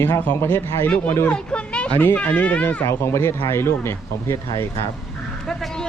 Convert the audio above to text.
นี่ครับของประเทศไทยลูกมาดู อันนี้ไดโนเสาร์ของประเทศไทยลูกเนี่ยของประเทศไทยครับ ก็จะขึ้